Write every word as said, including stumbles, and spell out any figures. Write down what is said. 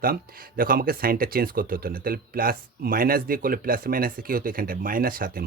দেখো আমাকে সাইনটা চেঞ্জ করতে হতো না। তাহলে প্লাস মাইনাস দিয়ে করলে প্লাস মাইনাসে কী হতো? এখানটা মাইনাস সাত এম।